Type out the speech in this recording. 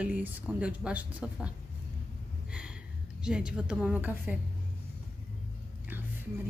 Ali escondeu debaixo do sofá. Gente, vou tomar meu café. Aff, Maria.